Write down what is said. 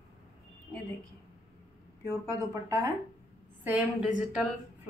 ये देखिए प्योर का दुपट्टा है, सेम डिजिटल।